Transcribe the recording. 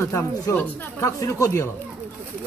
Там все, как Сулико делал.